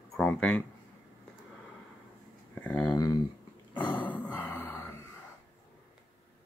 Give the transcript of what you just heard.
Chrome paint. And